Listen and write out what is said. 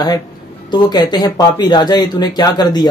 है। तो वो कहते हैं, पापी राजा, ये तूने क्या कर दिया।